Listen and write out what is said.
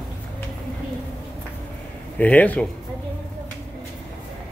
¿Qué es eso?